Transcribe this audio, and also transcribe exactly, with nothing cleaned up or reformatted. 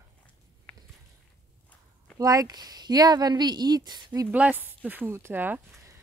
Like, yeah, when we eat, we bless the food, yeah.